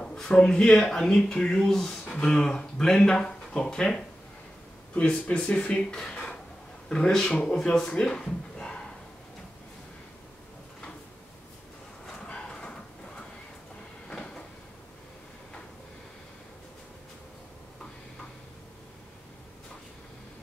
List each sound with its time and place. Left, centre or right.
0.0 s speech: centre
8.0 s a sound: centre
12.1 s bow-wow: centre
14.0 s cupboard open or close: centre